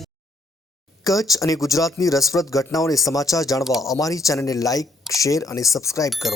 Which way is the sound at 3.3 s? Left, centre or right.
Left.